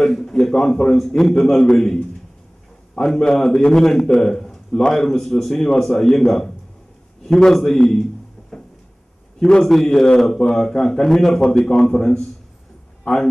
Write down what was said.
A conference in Tirunelveli, and the eminent lawyer Mr. Srinivasa Iyengar, he was the convener for the conference, and